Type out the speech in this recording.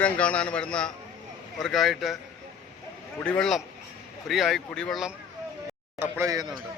പൂരം കാണാൻ വരുന്നവർക്കായിട്ട് കുടിവെള്ളം ഫ്രീ ആയി കുടിവെള്ളം സപ്ലൈ ചെയ്യുന്നുണ്ട്.